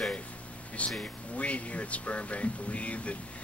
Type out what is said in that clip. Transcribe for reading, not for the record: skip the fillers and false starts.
Safe. You see, we here at Sperm Bank believe that